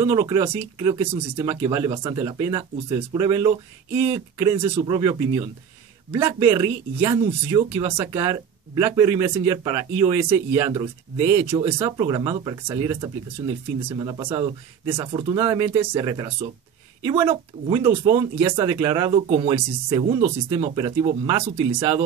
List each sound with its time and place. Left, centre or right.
0.0 s speech: centre
13.9 s speech: centre
21.7 s speech: centre